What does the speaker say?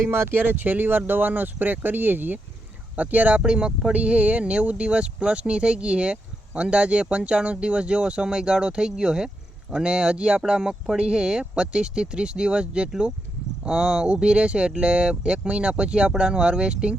અત્યારે છેલ્લી વાર દવાનો સ્પ્રે કરીએ છીએ. અત્યારે આપણી મગફળી છે એ 90 દિવસ પ્લસની થઈ ગઈ છે, અંદાજે 95 દિવસ જેવો સમયગાળો થઈ ગયો છે. અને હજી આપણા મગફળી છે એ 25થી 30 દિવસ જેટલું ઊભી રહેશે, એટલે એક મહિના પછી આપણાનું હાર્વેસ્ટિંગ.